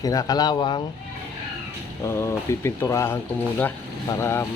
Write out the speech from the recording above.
Kinakalawang. Pipinturahan ko muna para.